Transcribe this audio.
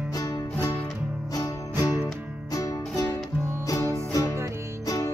Hermoso cariño.